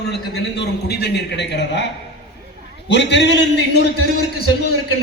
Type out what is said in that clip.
தினந்தோறும் குடிதண்ணீர் கிடைக்கிறதா? ஒரு தெருவிலிருந்து இன்னொரு தெருவிற்கு செல்வதற்கு.